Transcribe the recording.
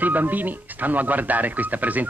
Bambini stanno a guardare questa presentazione.